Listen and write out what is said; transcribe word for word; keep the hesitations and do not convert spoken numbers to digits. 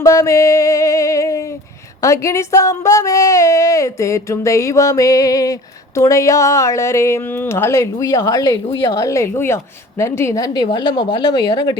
ஸ்தம்பமே, அக்னி ஸ்தம்பமே, தேற்றும் தெய்வமே, துணையாளரே. ஹல்லேலூயா, ஹல்லேலூயா, ஹல்லேலூயா. நன்றி, நன்றி. வல்லமை, வல்லமை இறங்கட்டும்.